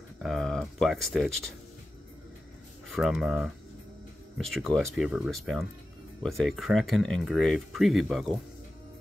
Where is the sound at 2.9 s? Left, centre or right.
Centre.